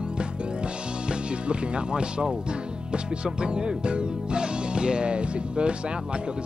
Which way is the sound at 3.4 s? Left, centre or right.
Right.